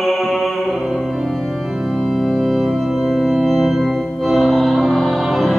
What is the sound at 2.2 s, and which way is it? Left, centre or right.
Organ, centre.